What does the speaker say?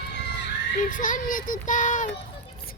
Picture me.